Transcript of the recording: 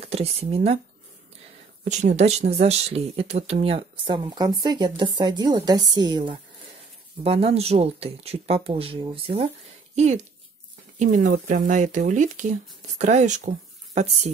Некоторые семена очень удачно взошли. Это вот у меня в самом конце я досадила, досеяла банан желтый. Чуть попозже его взяла. И именно вот прям на этой улитке с краешку подсеяла.